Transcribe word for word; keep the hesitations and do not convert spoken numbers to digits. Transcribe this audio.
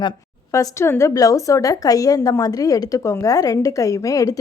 First வந்து ப்ளவுஸோட கையை இந்த மாதிரி எடுத்துக்கோங்க. ரெண்டு கையுமே எடுத்து.